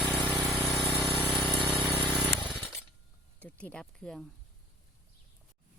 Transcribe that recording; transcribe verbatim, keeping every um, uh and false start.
จุดที่ดับเครื่อง